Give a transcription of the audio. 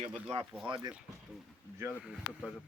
Або два погоди, то бджоли тут теж.